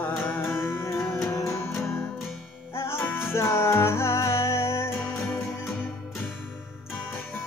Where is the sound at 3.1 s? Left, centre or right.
Left.